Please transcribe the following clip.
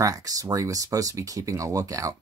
Tracks where he was supposed to be keeping a lookout.